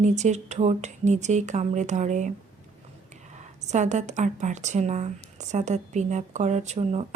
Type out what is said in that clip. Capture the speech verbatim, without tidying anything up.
নিজের ঠোঁট নিজেই কামড়ে ধরে। সাদাত আর পারছে না। সাদাত পিন আপ করার জন্য।